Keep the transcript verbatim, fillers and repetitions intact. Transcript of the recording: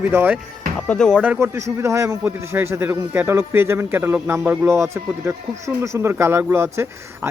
সুবিধা হয়, আপনাদের অর্ডার করতে সুবিধা হয়। এবং প্রতিটা শাড়ির সাথে এরকম ক্যাটালগ পেয়ে যাবেন, ক্যাটালগ নাম্বারগুলো আছে, প্রতিটা খুব সুন্দর সুন্দর কালারগুলো আছে। আর।